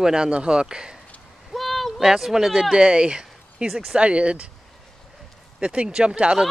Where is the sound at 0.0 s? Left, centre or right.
Centre.